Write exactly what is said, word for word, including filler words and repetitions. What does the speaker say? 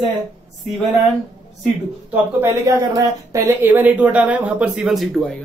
है C one and C two. तो आपको पहले क्या करना है, पहले ए one A to हटाना है, वहां पर सी one C to आएगा।